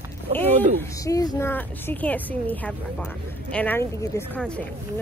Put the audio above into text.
And she's not, she can't see me have my phone on. And I need to get this content. You know?